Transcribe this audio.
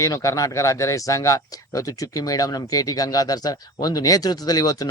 ಏನು ಕರ್ನಾಟಕ ರಾಜ್ಯ ರೈತ ಸಂಘ ಇವತ್ತು ಚುಕ್ಕಿ ಮೇಡಮ್, ನಮ್ಮ KT Gangadhar sir ಒಂದು ನೇತೃತ್ವದಲ್ಲಿ ಇವತ್ತು.